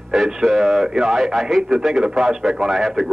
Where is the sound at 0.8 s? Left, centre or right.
Centre.